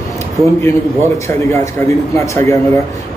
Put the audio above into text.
Phone किए, मेरे को बहुत अच्छा दिखा आज का दिन, इतना अच्छा गया मेरा।